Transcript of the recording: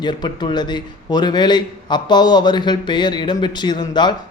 ஏற்பட்டுள்ளது. ஒருவேளை அப்பாவு அவர்கள் பெயர் இடம்பெற்றிருந்தால்.